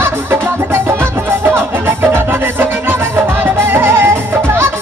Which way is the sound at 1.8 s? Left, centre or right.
Right.